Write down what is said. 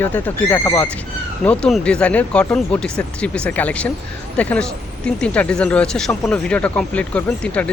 ভিডিওতে তো কি দেখাবো আজকে? নতুন ডিজাইনের কটন বুটিক্সের থ্রি পিসের কালেকশন। তো এখানে তিনটা ডিজাইন রয়েছে, সম্পূর্ণ ভিডিওটা কমপ্লিট করবেন। তিনটা।